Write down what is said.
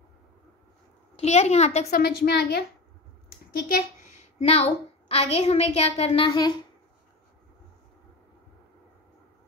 Clear, यहाँ तक समझ में आ गया? ठीक है। नाउ आगे हमें क्या करना है?